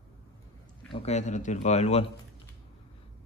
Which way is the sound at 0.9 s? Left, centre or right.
Left.